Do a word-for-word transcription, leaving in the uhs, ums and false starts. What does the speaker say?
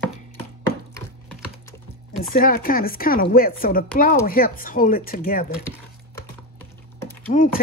And see how it kind of, it's kind of wet, so the flour helps hold it together. Mm,